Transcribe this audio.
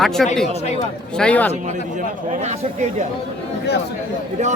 68 Sahiwal.